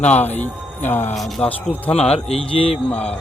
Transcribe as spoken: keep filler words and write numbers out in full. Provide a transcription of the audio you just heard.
না, এই আহ, দাসপুর থানার এই যে।